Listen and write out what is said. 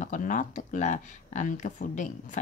Có not tức là cái phủ định. Phải.